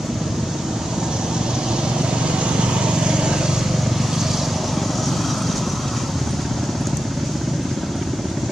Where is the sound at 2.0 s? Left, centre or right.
Right.